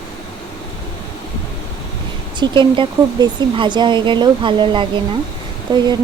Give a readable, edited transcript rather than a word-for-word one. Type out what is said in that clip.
চিকেনটা খুব বেশি ভাজা হয়ে গেলেও ভালো লাগে না, তো ওই জন্য।